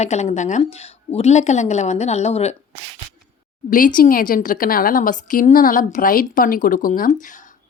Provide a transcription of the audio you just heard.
உருளைக்கிழங்கு தாங்க. உருளைக்கிழங்குல வந்து நல்ல ஒரு ப்ளீச்சிங் ஏஜென்ட் இருக்கனால நம்ம ஸ்கின்னை நல்லா பிரைட் பண்ணி கொடுக்குங்க.